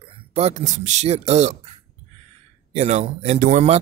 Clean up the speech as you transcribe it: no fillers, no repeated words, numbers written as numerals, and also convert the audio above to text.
Fucking some shit up, you know, and doing my